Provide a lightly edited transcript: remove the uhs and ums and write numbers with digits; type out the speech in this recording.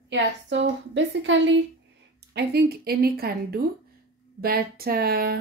Yeah, so basically I think any can do, but